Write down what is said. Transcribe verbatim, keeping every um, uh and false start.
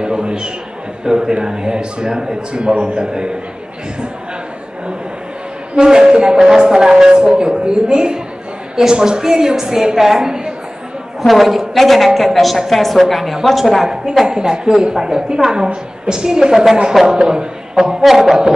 És egy történelmi helyszínen, egy cimbalom tetején. Mindenkinek az asztalához fogjuk vinni, és most kérjük szépen, hogy legyenek kedvesek felszolgálni a vacsorát, mindenkinek jó étvágyat kívánunk, és kérjük a zenekartól a hallgató.